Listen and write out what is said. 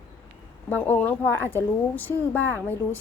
บางองค์น้องพออาจจะรู้ชื่อบ้างไม่รู้